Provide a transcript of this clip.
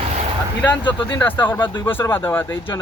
আর ইলান যতদিন রাস্তা করবা 2 বছর বাদে বাদে এই।